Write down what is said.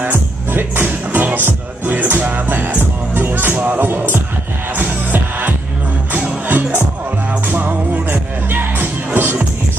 Hey, I'm all stuck with a problem that I can't do a swallow up my last dime. All I wanted was a piece.